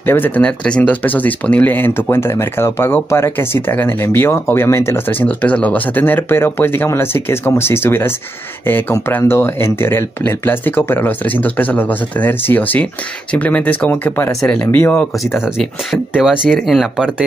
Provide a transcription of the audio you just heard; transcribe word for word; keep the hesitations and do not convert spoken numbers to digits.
Debes de tener trescientos pesos disponible en tu cuenta de Mercado Pago para que así te hagan el envío. Obviamente los trescientos pesos los vas a tener, pero pues digámoslo así que es como si estuvieras eh, comprando en teoría el, el plástico, pero los trescientos pesos los vas a tener sí o sí. Simplemente es como que para hacer el envío o cositas así. Te vas a ir en la parte